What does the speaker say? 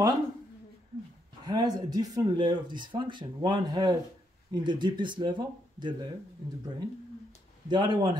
One has a different layer of dysfunction. One has in the deepest level, the layer in the brain. The other one